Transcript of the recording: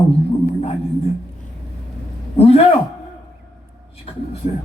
울고 뭐 난리인데. 우세요! 시컷 우세요.